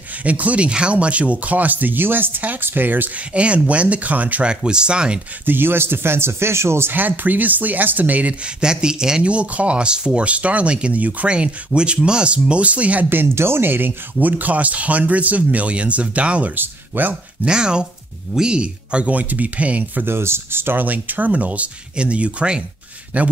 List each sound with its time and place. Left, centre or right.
0.2 s speech: right
3.2 s speech: right
4.5 s speech: centre
5.4 s speech: right
6.9 s speech: right
8.6 s speech: centre
9.3 s speech: right
11.2 s speech: right
13.3 s speech: right
16.5 s speech: right
17.5 s speech: centre
20.1 s speech: right